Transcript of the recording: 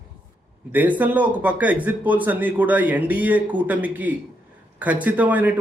దేశంలో ఒక పక్క ఎగ్జిట్ పోల్స్ అన్నీ కూడా ఎన్డీఏ కూటమికి ఖచ్చితమైనటువంటి